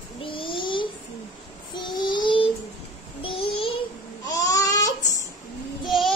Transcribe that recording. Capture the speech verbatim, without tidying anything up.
B C D H J.